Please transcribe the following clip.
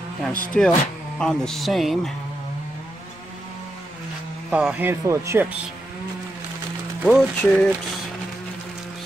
And I'm still on the same handful of chips. Wood chips.